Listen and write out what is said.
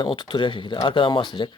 Oturtacak şekilde arkadan bastıracak.